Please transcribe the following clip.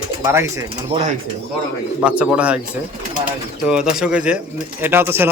বাড়া গেছে, মানে বড় হয়ে গেছে। বড় হয়ে গেছে। বাচ্চা বড় হয়ে গেছে। বাড়া গেছে। তো দর্শক, এই যে এটাও তো সেল।